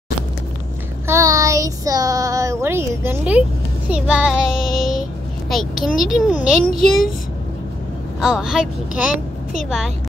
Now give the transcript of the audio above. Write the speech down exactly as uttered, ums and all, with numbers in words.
Hi, so what are you gonna do? See you, bye. Hey, can you do ninjas? Oh, I hope you can. See you, bye.